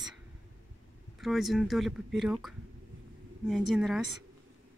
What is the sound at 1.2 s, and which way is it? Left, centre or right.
Speech, centre.